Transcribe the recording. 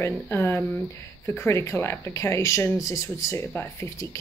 For critical applications, this would suit about 50